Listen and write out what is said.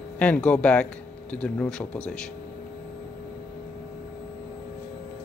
And go back to the neutral position.